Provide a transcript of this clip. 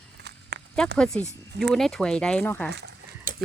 จักเพิ่นสิอยู่ในถ้วยใดเนาะค่ะ